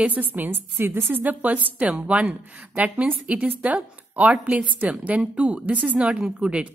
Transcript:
Places means, see, this is the first term, 1. That means it is the odd place term. Then 2, this is not included.